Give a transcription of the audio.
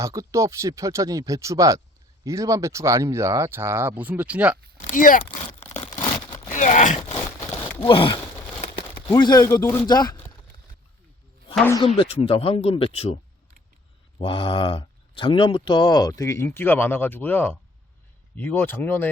끝도 없이 펼쳐진 이 배추밭, 일반 배추가 아닙니다. 자, 무슨 배추냐? 이야! 이야! 우와! 보이세요, 이거 노른자? 황금 배추입니다. 황금 배추. 와, 작년부터 되게 인기가 많아가지고요. 이거 작년에